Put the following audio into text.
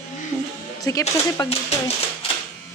Sikip kasi pag dito eh.